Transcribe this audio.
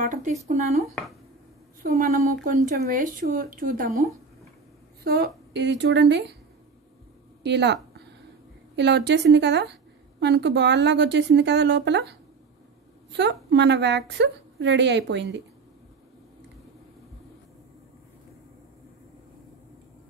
Water తీసుకున్నాను. So మనము కొంచెం వేసి చూద్దాము. సో ఇది చూడండి, ఇలా ఇలా వచ్చేసింది కదా, మనకు బాల్ లాగా వచ్చేసింది కదా లోపల. సో మన వ్యాక్స్ రెడీ అయిపోయింది.